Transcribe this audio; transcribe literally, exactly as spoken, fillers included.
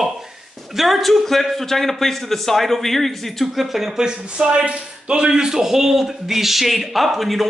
There are two clips, which I'm gonna place to the side over here. You can see two clips I'm gonna place to the side. Those are used to hold the shade up when you don't